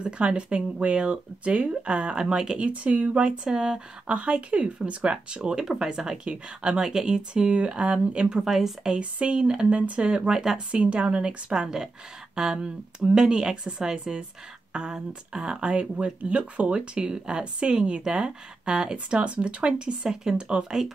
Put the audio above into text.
The kind of thing we'll do. I might get you to write a haiku from scratch or improvise a haiku. I might get you to improvise a scene and then to write that scene down and expand it. Many exercises, and I would look forward to seeing you there. It starts from the 22nd of April.